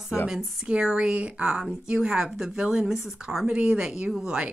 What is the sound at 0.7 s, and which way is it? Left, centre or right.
Speech, centre.